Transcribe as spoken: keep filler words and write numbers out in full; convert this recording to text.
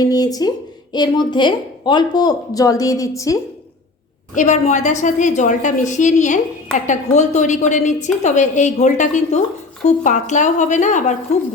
নিয়েছি, এর মধ্যে অল্প জল দিয়ে দিচ্ছি। এবার ময়দার সাথে জলটা মিশিয়ে নিয়ে একটা ঘোল তৈরি করে নিচ্ছি। তবে এই ঘোলটা কিন্তু খুব পাতলাও হবে না, আবার খুব।